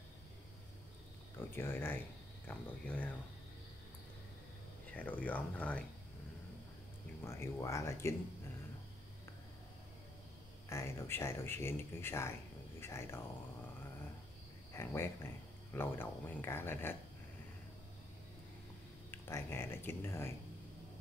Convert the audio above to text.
Đồ chơi đây, cầm đồ chơi nào, xài đồ giỏm thôi, nhưng mà hiệu quả là chính. Ai đồ xài đồ xịn thì cứ xài đồ hàng quét này, lôi đầu mấy con cá lên hết. Tay nghề là chính thôi.